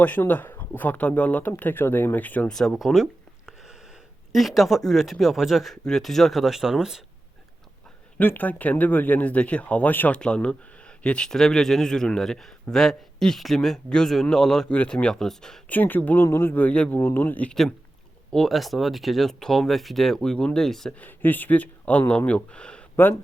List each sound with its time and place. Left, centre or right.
0.3 s speech: left
2.5 s speech: centre
2.7 s a sound: centre
4.3 s speech: centre
8.2 s speech: left
10.1 s speech: centre
15.7 s speech: left
16.2 s speech: left
16.6 s speech: left
17.5 s speech: centre
20.9 s speech: left